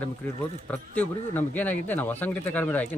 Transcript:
ಕಾರ್ಮಿಕರು ಇರ್ಬೋದು, ಪ್ರತಿಯೊಬ್ಬರಿಗೂ ನಮಗೇನಾಗಿದೆ, ನಾವು ಅಸಂಘಟಿತ ಕಾರ್ಮಿಕರಾಗಿ.